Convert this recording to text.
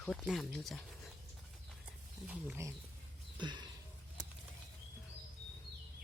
รดน้ำอยู่จ้ะ มันแห้งแล้ง